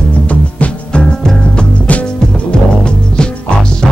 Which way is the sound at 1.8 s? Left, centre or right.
Left.